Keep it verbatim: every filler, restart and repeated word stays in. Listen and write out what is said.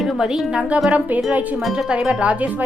அறிவுமதி, நங்கவரம் பேரூராட்சி மன்ற தலைவர் ராஜேஸ்வரி.